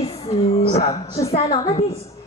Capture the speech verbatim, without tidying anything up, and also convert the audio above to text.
十三。十三哦，那第。